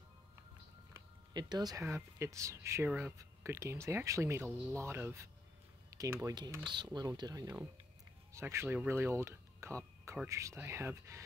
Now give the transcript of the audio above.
It does have its share of good games. They actually made a lot of Game Boy games, little did I know. It's actually a really old cartridge that I have.